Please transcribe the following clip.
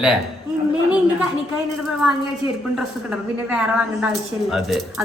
അല്ലേ? ഇന്നെ വാങ്ങിയ ചെരുപ്പും ഡ്രസ്സൊക്കെ ഉണ്ട്. അപ്പൊ പിന്നെ വേറെ വാങ്ങേണ്ട ആവശ്യമില്ല. അതെ.